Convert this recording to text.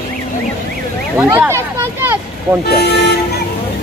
50।